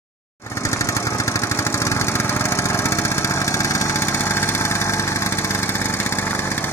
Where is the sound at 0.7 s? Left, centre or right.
Left.